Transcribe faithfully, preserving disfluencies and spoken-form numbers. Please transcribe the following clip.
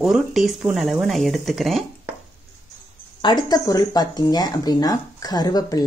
ஒரு டீஸ்பூன் அளவு நான் எடுத்துக்கிறேன். அடுத்த பொருள் பார்த்தீங்க அப்படின்னா கருவேப்பிலை.